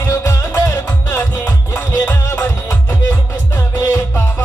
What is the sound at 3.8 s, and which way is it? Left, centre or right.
Music, left.